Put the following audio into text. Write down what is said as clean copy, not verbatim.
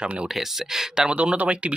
সামনে উঠে এসেছে। তার মধ্যে অন্যতম একটি।